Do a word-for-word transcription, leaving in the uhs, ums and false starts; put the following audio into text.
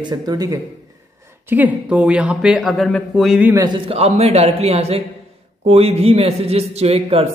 सकते हो, ठीक है ठीक है। तो यहाँ पे अगर मैं कोई भी मैसेज का, अब मैं डायरेक्टली यहाँ से कोई भी मैसेजेस चेक कर।